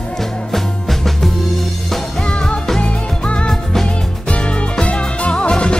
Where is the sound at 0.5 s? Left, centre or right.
Centre.